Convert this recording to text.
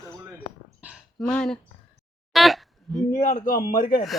മാനു. ഇനി നടക്കും അമ്മര് കയറ്റാ.